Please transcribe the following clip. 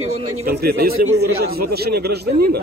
Конкретно, если вы выражаетесь в отношении гражданина,